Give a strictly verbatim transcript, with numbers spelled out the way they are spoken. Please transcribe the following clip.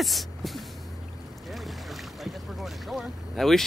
Yeah, I guess we're going ashore. I wish.